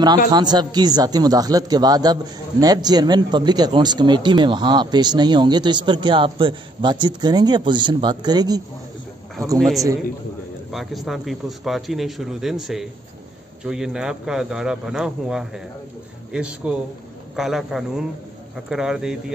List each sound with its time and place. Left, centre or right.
0.3 s a man's voice: centre
9.6 s speech: centre